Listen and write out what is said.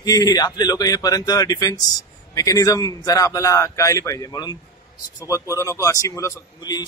की आपले लोक येईपर्यंत डिफेन्स मेकॅनिझम जरा आपल्याला कळायली पाहिजे. म्हणून सोबत पोरं नको, अशी मुलं मुली.